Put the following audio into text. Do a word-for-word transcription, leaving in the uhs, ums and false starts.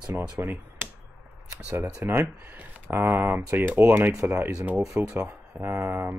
It's an i twenty, so that's her name. Um, so yeah, all I need for that is an oil filter. Um,